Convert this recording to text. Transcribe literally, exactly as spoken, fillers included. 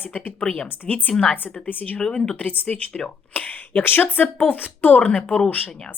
Та підприємств від сімнадцяти тисяч гривень до тридцяти чотирьох. Якщо це повторне порушення,